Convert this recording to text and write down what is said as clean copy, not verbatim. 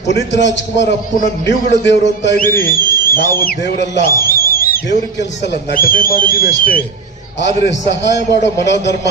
ಪುನೀತ್ ರಾಜ್ಕುಮಾರ್ ಅಪ್ಪನ ನೀವುಗಳು ದೇವರು ಅಂತ ಇದ್ದೀರಿ. ನಾವು ದೇವರಲ್ಲ, ದೇವ್ರ ಕೆಲಸ ಅಲ್ಲ, ನಟನೆ ಮಾಡಿದೀವಿ ಅಷ್ಟೇ. ಆದ್ರೆ ಸಹಾಯ ಮಾಡೋ ಮನೋಧರ್ಮ.